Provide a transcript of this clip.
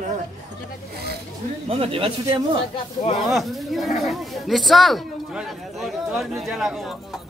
Mama ध्यबा छुटे म। निश्चल।